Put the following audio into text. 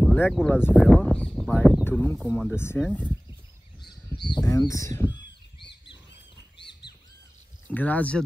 Legolas Vela by Tulum Comandacene and Grazia.